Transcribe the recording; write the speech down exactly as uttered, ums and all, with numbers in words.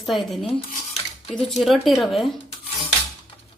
ಇದ್ದೀನಿ. ಇದು ಚಿರೋಟಿ ರವೆ.